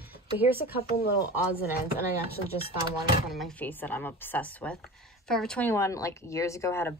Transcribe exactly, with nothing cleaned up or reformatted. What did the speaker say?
But here's a couple little odds and ends, and I actually just found one in front of my face that I'm obsessed with. Forever twenty-one, like years ago, had a